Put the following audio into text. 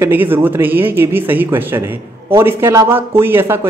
करने की जरूरत नहीं है, ये भी सही क्वेश्चन है। और इसके अलावा कोई ऐसा।